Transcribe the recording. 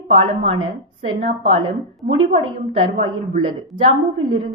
பாலமான சென்னா பாலம் முடிவடையும் தருவாயில் உள்ளது. ஜம்முவில் இருந்து